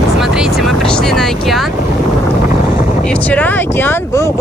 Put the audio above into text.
Смотрите, мы пришли на океан. И вчера океан был.